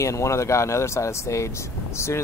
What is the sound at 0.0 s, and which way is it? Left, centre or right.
Speech, left.